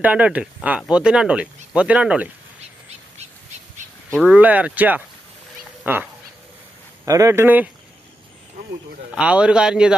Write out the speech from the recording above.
ഇട്ടാണ്ട് ഇട്ട്. ആ പോത്തിനാണ്ടോളി, പോത്തിനാണ്ടോളി. ഫുള്ള് ഇറച്ചിയാ. ആ എവിടെ ഇട്ടണ്? ആ ഒരു കാര്യം ചെയ്ത.